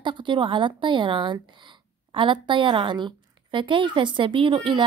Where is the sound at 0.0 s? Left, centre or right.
Right.